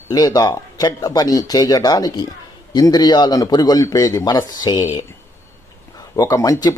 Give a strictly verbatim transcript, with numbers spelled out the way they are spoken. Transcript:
లేదా చెడ్డ పని చేయడానికి ఇంద్రియాలను పురిగొల్పేది మనస్సే. ఒక మంచి.